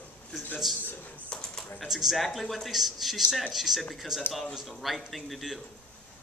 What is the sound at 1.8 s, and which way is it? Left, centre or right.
Speech, centre.